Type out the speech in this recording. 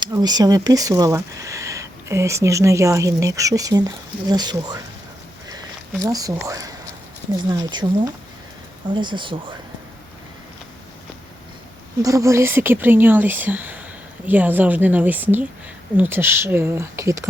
Ось я виписувала сніжноягідник, щось він засох. Засох. Не знаю чому, але засох. Барбарисики прийнялися. Я завжди навесні, ну це ж квітка.